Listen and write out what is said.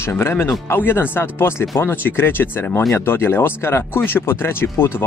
Vremenu, a u 1 sat poslije ponoći kreće ceremonija dodjele Oscara koju će po treći put.